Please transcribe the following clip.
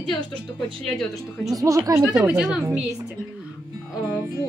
Делаешь то, что хочешь, я делаю то, что хочу. Ну, с мужиками Что-то мы делаем вместе. Вот.